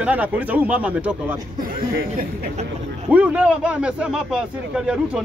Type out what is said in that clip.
Nani akuuliza huyu mama ametoka wapi? Huyu leo ambaye amesema hapa serikali ya Ruto.